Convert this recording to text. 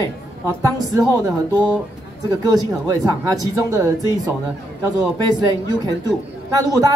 啊，当时候呢，很多这个歌星很会唱，那其中的这一首呢，叫做《Best Thing You Can Do》。那如果大家